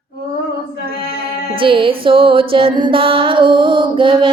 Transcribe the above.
उगवै। जे सो चंदा उगवै।